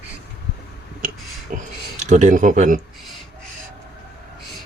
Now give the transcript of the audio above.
ตัวเด่นของเพิ่น